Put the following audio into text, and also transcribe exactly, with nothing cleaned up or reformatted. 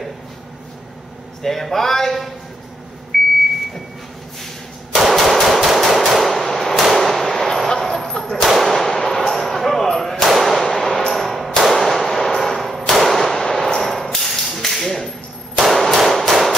Stand by. Come on, man. Again.